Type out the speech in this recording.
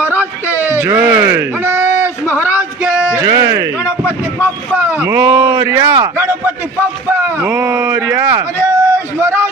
Maharaj के జై. గణేష్ మహారాజ్ के జై. గణపతి బప్ప మోర్యా. గణపతి బప్ప మోర్యా. గణేష్ మహారాజ్.